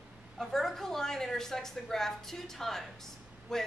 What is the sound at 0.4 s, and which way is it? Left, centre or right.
A woman's voice, centre.